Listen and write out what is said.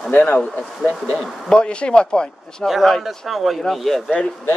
And then I will explain to them. But you see my point. It's not right. I understand what you mean. Yeah, very, very.